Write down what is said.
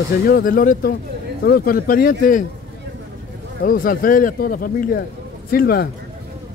La señora de Loreto, saludos para el pariente, saludos al Fer y a toda la familia Silva.